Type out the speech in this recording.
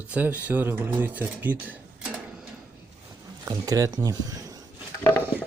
Це все регулюється під конкретні.